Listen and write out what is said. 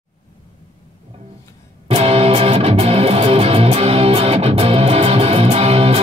(no speech)